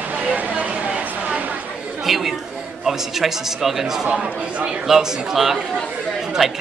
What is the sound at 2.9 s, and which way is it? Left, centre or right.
A man's voice, centre.